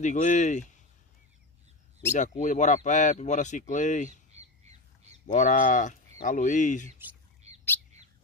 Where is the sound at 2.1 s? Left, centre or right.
Left.